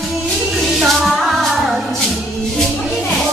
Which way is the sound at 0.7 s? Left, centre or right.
Centre.